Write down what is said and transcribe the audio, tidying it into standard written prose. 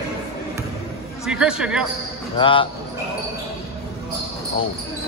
See Christian, yeah. Yeah. Oh.